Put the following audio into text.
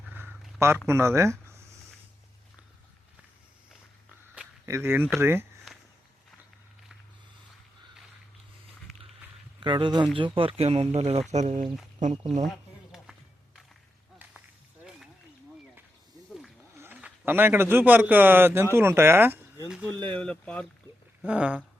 Park ఉన్నది. ఇది entry. ఇక్కడ అడుగుదాం, జూ పార్క్ ఏమైనా ఉందా లేదా ఒకసారి కనుక్కుందాం. అన్న, ఇక్కడ జూ పార్క్ జంతువులు ఉంటాయా? జంతువులు లేవులే, పార్క్. ఆ.